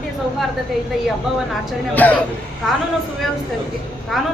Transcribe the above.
ಸೌಹಾರ್ದತೆಯಿಂದ ಈ ಹಬ್ಬವನ್ನು ಆಚರಣೆ ಮಾಡಿ ಕಾನೂನು ಸುವ್ಯವಸ್ಥೆ. ಕಾನೂನು.